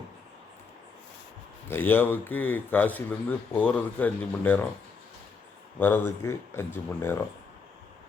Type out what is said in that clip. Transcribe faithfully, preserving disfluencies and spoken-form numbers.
கயாவுக்கு காசிலேருந்து போகிறதுக்கு அஞ்சு மணி நேரம், வர்றதுக்கு அஞ்சு மணி நேரம்.